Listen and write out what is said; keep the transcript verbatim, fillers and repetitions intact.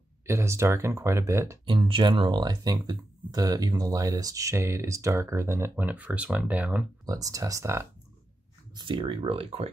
It has darkened quite a bit. In general, I think the, the even the lightest shade is darker than it when it first went down. Let's test that theory really quick.